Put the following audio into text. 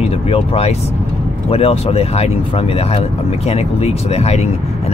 You the real price. What else are they hiding from you? They hiding mechanical leaks? Are they hiding an